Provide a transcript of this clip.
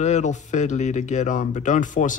Little fiddly to get on, but don't force